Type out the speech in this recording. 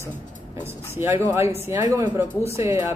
Eso. Si algo me propuse a